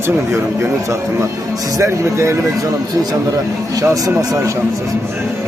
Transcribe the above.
Açılın diyorum gönül tahtıma. Sizler gibi değerli ve güzel olan bütün insanlara şahsım Hasan şanlısı.